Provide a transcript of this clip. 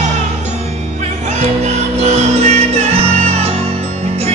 We work up all night.